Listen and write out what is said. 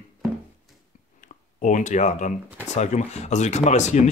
Und ja, dann zeige ich mal. Also die Kamera ist hier nicht.